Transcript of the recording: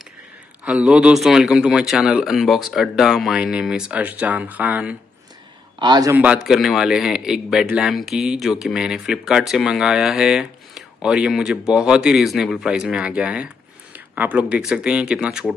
Hello दोस्तों, welcome to my channel unbox Adda. My name is Ashjan Khan. आज हम बात करने वाले हैं एक बेड लैम्प की, जो कि मैंने फ्लिपकार्ट से मंगाया है और ये मुझे बहुत ही रीज़नेबल प्राइस में आ गया है। आप लोग देख सकते हैं कितना छोटा।